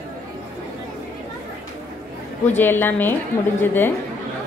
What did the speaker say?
பூஜை எல்லாமே முடிஞ்சுது.